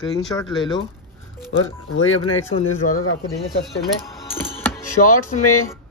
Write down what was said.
Screenshot ले लो और वही अपना $119 आपको देंगे सस्ते में, शॉर्ट्स में।